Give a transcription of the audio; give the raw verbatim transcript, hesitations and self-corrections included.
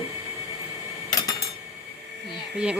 พ่อใหญ่